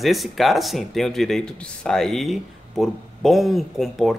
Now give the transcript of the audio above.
Esse cara, sim, tem o direito de sair por bom comportamento.